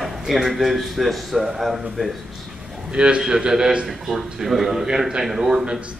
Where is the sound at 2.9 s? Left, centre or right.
Right.